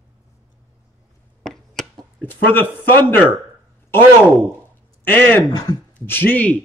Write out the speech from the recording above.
It's for the Thunder. OMG.